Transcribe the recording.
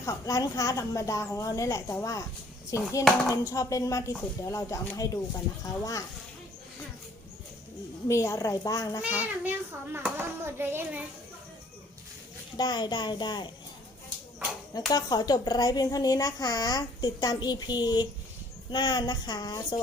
ของร้านค้าธรรมดาของเราเนี่ยแหละ แต่ว่าสิ่งที่น้องเม้นชอบเล่นมากที่สุดเดี๋ยวเราจะเอามาให้ดูกันนะคะว่า มีอะไรบ้างนะคะ แม่แม่ขอเหมามาหมดเลยได้ไหม ได้ได้ได้ แล้วก็ขอจบไลฟ์เพียงเท่านี้นะคะ ติดตาม EP หน้านะคะส